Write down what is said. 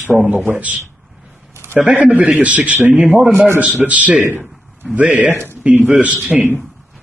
From the west. Now back in Leviticus 16, you might have noticed that it said there in verse 10,